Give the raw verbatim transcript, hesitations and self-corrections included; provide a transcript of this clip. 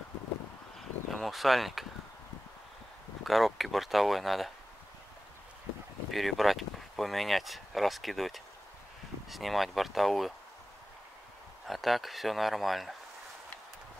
Ему сальник в коробке бортовой надо перебрать, поменять, раскидывать, снимать бортовую. А так все нормально.